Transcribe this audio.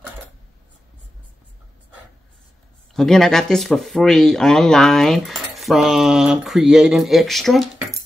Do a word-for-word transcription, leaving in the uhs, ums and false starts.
Again, I got this for free online from Creating Extra.